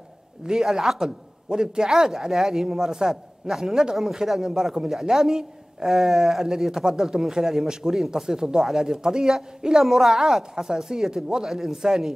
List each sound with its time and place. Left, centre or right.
0.5 s a man's voice: centre